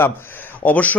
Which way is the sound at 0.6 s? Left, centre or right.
Left.